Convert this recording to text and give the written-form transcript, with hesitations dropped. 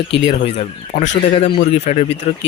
Clear হয়ে যাবে। অনেক সময় দেখা যায় মুরগির ফ্যাটের ভিতরে।